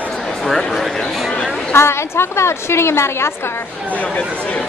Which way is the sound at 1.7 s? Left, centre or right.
Left.